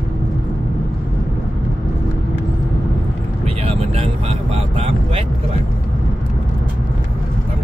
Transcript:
Bây giờ mình đang vào 8 West các bạn. 8.